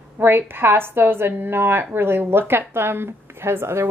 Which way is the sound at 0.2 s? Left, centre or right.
Right.